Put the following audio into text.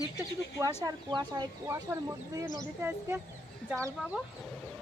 দিকটা শুধু কুয়াশা আর কুয়াশা, এই কুয়াশার মধ্যে দিয়ে নদীতে আজকে জাল পাবো।